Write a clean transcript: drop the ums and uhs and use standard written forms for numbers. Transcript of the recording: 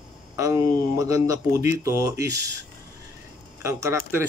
Ang maganda po dito is ang karakteristik.